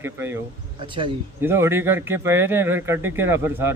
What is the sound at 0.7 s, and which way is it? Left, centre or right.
Speech, right.